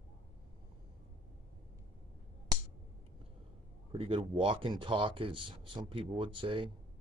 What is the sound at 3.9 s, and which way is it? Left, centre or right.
Speech, right.